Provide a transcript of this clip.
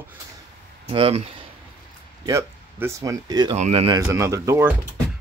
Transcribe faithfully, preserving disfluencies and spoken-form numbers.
Um, yep, this one is, oh, and then there's another door.